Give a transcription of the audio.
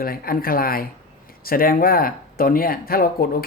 อะไร อัลคาไล แสดงว่าตอนนี้ถ้าเรากดโอเค